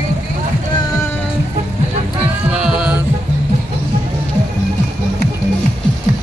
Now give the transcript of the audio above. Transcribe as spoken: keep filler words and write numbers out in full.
Christmas! Christmas!